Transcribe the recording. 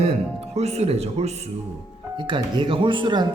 홀수래죠, 홀수. 그러니까 얘가 홀수라는.